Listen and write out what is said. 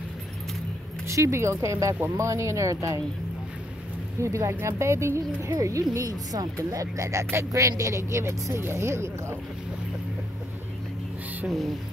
She be on came back with money and everything. He'd be like, now, baby, you here, you need something. Let granddaddy give it to you. Here you go. Shoot.